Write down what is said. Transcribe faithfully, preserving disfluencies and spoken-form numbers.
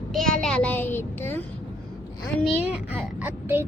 ते आले आला इथं आणि आ- आता.